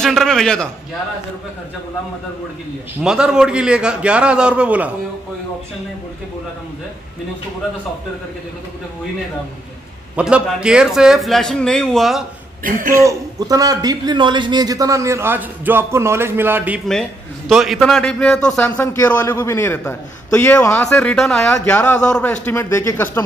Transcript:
Centre में भेजा था। 11,000 रुपये खर्चा बोला मदरबोर्ड के लिए। मदरबोर्ड के लिए 11,000 रुपये बोला। कोई ऑप्शन नहीं बोल के बोला था मुझे। मैंने उसको बोला था सॉफ्टवेयर करके देखो, तो बोले हो ही नहीं रहा बोल के। मतलब केयर से फ्लैशिंग नहीं हुआ, उनको उतना डीपली नॉलेज नहीं है जितना आज जो आपको नॉलेज मिला डीप में, तो इतना डीप नहीं है तो सैमसंग केयर वाले को भी नहीं रहता है। तो ये वहां से रिटर्न आया, 11,000 रुपये एस्टिमेट देके कस्टमर।